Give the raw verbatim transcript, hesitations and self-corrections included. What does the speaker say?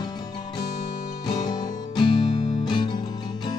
(no speech)